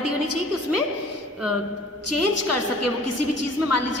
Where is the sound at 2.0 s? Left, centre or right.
Left.